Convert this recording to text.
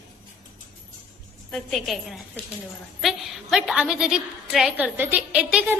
तर ते काय नाही फेकून द्यावं लागतंय, बट आम्ही तरी ट्राय करतोय, ते येते का.